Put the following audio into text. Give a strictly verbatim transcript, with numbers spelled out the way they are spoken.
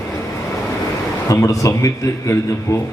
നമ്മുടെ സമ്മിറ്റ് കഴിഞ്ഞപ്പോൾ.